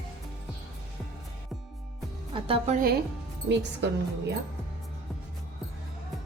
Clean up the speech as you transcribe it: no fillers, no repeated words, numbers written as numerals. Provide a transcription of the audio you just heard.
आता आपण हे मिक्स करून घेऊया.